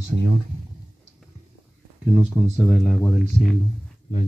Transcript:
Señor, que nos conceda el agua del cielo, la